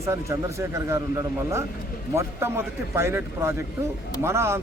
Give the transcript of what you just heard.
చంద్రశేఖర్ గారు ఉండడం వల్ల మొట్టమొదటి పైలట్ ప్రాజెక్టు మన.